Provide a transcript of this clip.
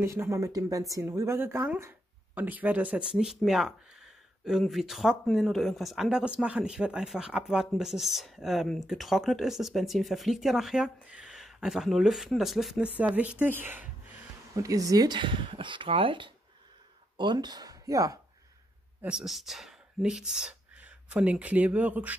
Bin ich nochmal mit dem Benzin rübergegangen und ich werde es jetzt nicht mehr irgendwie trocknen oder irgendwas anderes machen. Ich werde einfach abwarten, bis es getrocknet ist. Das Benzin verfliegt ja nachher. Einfach nur lüften. Das Lüften ist sehr wichtig. Und ihr seht, es strahlt. Und ja, es ist nichts von den Kleberückständen.